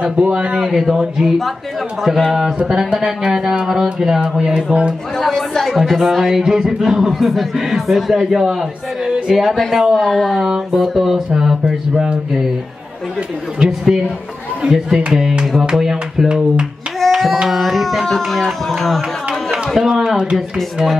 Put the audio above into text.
Nagbuo ni kay Don G. Tsaka sa tanan-tanan nga nakakaroon kila Kuya Ibon. At saka kay JC Flow. Basta jowa. Iatag na ko ang boto sa first round kay Justin. Justin kay gwapo yung flow. Sa mga written to niya, sa mga Justin nga.